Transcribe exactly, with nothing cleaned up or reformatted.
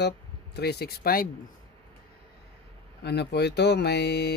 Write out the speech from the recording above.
three six five. Ano po ito, may